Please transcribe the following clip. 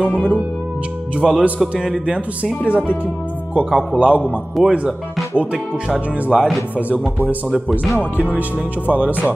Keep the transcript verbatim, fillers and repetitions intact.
Um número de, de valores que eu tenho ali dentro sem precisar ter que calcular alguma coisa ou ter que puxar de um slide e fazer alguma correção depois. Não, aqui no list length eu falo: olha só,